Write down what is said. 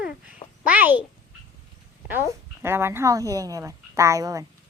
ไป เอา แล้วมันเฮาเฮ็ดจั่งใดบัดตายบ่บัด